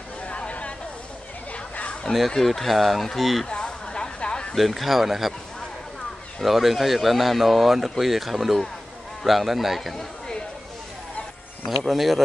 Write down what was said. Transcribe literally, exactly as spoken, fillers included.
อันนี้ก็คือทางที่ เดินเข้านะครับ เราก็เดินเข้าจากด้านหน้าโน้นแล้วก็จะเข้ามาดู ปรางด้านในกัน นะครับตอนนี้ก็